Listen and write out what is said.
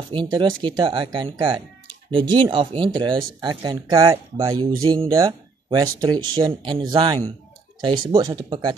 Interest kita akan cut. The gene of interest akan cut by using the restriction enzyme. Saya sebut satu perkataan.